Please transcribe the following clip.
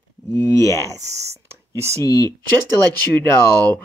Yes. You see, just to let you know,